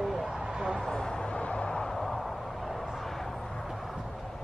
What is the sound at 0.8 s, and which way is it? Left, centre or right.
Speech, centre.